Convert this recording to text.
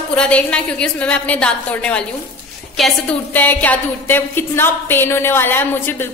पूरा देखना क्योंकि उसमें मैं अपने दांत तोड़ने वाली हूँ। कैसे टूटते हैं, क्या टूटते हैं, कितना पेन होने वाला है मुझे।